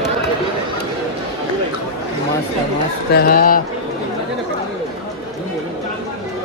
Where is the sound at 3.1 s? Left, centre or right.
Left.